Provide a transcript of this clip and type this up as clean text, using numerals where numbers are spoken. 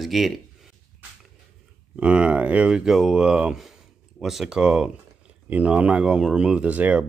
Let's get it. All right, here we go. What's it called? You know, I'm not going to remove this air.